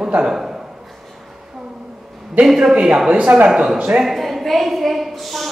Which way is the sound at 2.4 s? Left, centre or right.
Centre.